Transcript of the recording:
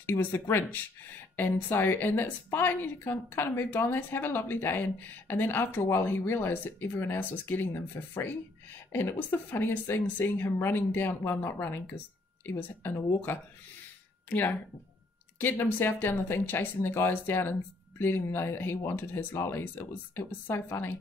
He was the Grinch. And so, and that's fine. You kind of moved on. Let's have a lovely day. And then after a while, he realized that everyone else was getting them for free. And it was the funniest thing seeing him running down, well, not running because he was in a walker, you know, getting himself down the thing, chasing the guys down and letting them know that he wanted his lollies. It was so funny.